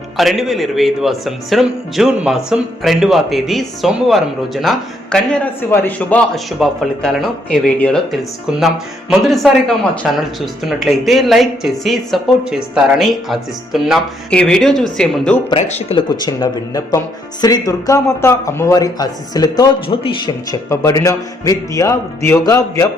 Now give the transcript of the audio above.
2025వ సంవత్సరం జూన్ మాసం 2వ తేదీ సోమవారం రోజున కన్యరాశి వారి శుభ అశుభ ఫలితాలను ఈ వీడియోలో తెలుసుకుందాం. మొదటిసారిగా మా ఛానల్ చూస్తున్నట్లయితే లైక్ చేసి సపోర్ట్ చేస్తారని ఆశిస్తున్నాం. ఈ వీడియో చూసే ముందు ప్రేక్షకులకు చిన్న విన్నపం. శ్రీ దుర్గామాత అమ్మవారి ఆశీస్సులతో జ్యోతిష్యం చెప్పబడిన విద్య, ఉద్యోగ, వ్యాపార.